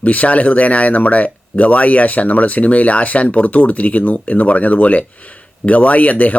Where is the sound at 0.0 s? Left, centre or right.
Left.